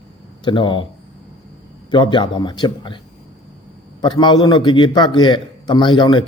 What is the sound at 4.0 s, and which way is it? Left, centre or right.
Speech, centre.